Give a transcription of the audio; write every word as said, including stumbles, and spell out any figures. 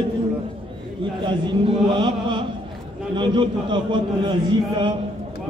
Itazindua hapa na njo tutakuwa tunazika.